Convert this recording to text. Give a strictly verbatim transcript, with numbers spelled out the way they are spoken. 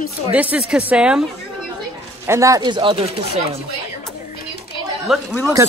This is Kassam, and that is other Kassam. Look, we look.